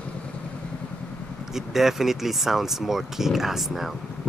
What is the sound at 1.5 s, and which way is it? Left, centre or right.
Speech, centre.